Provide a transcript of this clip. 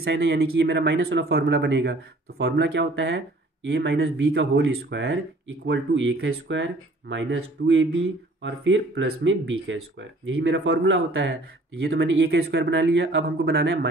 Sign है, यानी कि ये मेरा माइनस वाला फॉर्मूला बनेगा। तो फॉर्मूला क्या होता है, a minus B का whole square equal to a का square minus 2ab और फिर प्लस में b का स्क्वायर, यही मेरा फॉर्मूला होता है। तो ये तो मैंने a का स्क्वायर बना लिया। अब हमको बनाना है।